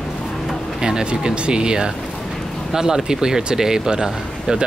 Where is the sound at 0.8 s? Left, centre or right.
Centre.